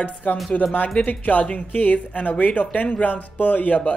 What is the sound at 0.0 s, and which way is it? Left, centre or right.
Speech, left.